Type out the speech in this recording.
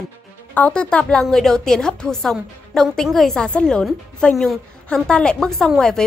Áo Tư Tạp là người đầu tiên hấp thu xong, động tĩnh gây ra rất lớn, vậy nhưng hắn ta lại bước ra ngoài với.